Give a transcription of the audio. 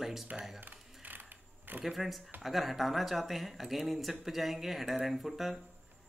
Slides पे आएगा। Okay friends, अगर हटाना चाहते हैं अगेन इंसर्ट पे जाएंगे, header and footer.